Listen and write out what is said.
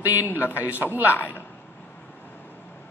Tin là thầy sống lại đó.